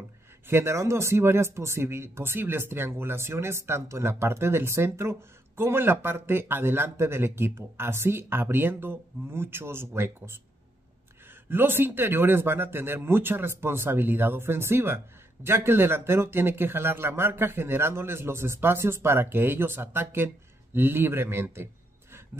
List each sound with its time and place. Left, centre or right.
0.5 s speech: right
11.4 s speech: right